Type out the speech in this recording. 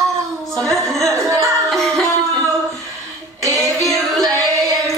If you play.